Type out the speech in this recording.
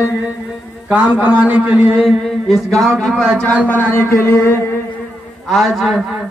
काम कमाने के लिए, इस गांव की पहचान बनाने के लिए आज।